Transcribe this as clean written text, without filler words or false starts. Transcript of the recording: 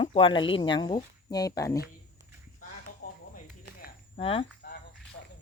ปอนละลิ้นหยังบุใหญ่ป่านนี้ ฮะ